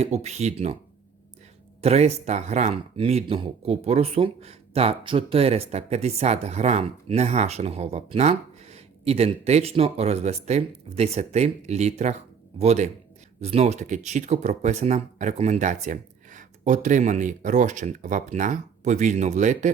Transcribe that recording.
Необхідно 300 грам мідного купоросу та 450 грам негашеного вапна ідентично розвести в 10 літрах води. Знову ж таки, чітко прописана рекомендація. В отриманий розчин вапна повільно влити.